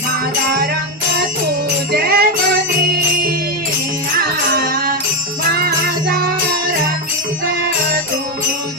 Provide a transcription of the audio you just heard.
माझा रंग तुझे मनी, माझा रंग.